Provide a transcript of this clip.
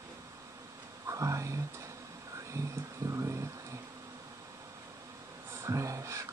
Quiet and really, really fresh.